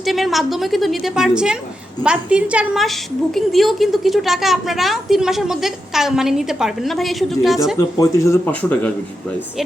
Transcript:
সিস্টেমের মাধ্যমে কিন্তু নিতে পারছেন, বা 3-4 মাস বুকিং দিয়েও কিন্তু কিছু টাকা আপনারা 3 মাসের মধ্যে মানে নিতে পারবেন না ভাই, এই সুযোগটা আছে। আপনার 35,500 টাকা আসবে প্রাইস।